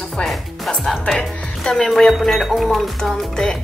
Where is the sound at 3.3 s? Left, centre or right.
Left.